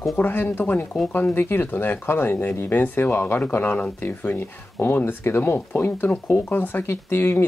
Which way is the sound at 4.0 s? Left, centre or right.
Left.